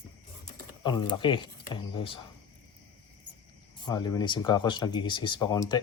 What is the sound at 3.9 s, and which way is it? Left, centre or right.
Speech, centre.